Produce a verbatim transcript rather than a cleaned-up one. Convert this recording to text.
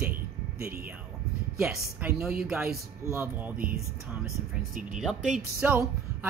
Video. Yes, I know you guys love all these Thomas and Friends D V D updates, so I